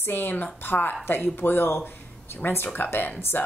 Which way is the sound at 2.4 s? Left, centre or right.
Left.